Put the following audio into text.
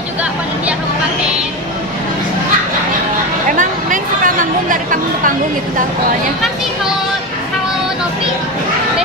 Juga panitia kabupaten. Emang Neng suka manggung dari panggung ke panggung gitu dah awalnya? Kan sih kalau Novi.